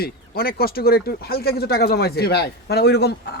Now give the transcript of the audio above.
অনেক কষ্ট করে একটু হালকা কিছু টাকা জমাইছে। জি ভাই। মানে ওইরকম।